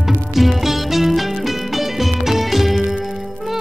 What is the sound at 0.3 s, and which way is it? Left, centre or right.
Music, centre.